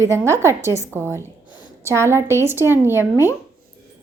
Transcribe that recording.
విధంగా కట్ చేసుకోవాలి. చాలా టేస్టీ అండ్ యమ్మీ.